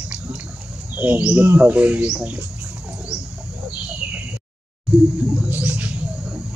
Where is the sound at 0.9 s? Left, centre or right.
Right.